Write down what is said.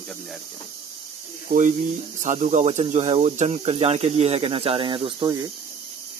कोई भी साधु का वचन जो है वो जन कल्याण के लिए है, कहना चाह रहे हैं दोस्तों ये।